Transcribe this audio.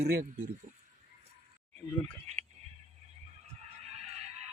കീറിയൊക്കെ കീറിപ്പോ. ഇവിടെ നിൽക്കാം.